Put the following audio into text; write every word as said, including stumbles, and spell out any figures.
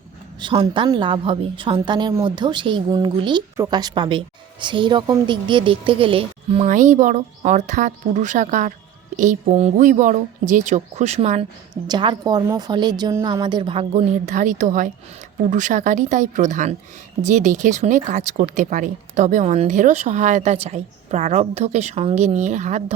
সন্তান লাভ হবে, সন্তানের মধ্যেও সেই গুণগুলি প্রকাশ পাবে। সেই রকম দিক দিয়ে দেখতে গেলে মাই বড়, অর্থাৎ পুরুষাকার এই পঙ্গুই বড়, যে চক্ষুষ্মান, যার কর্মফলের জন্য আমাদের ভাগ্য নির্ধারিত হয়। পুরুষাকারই তাই প্রধান, যে দেখে শুনে কাজ করতে পারে। তবে অন্ধেরও সহায়তা চাই, প্রারব্ধকে সঙ্গে নিয়ে হাত।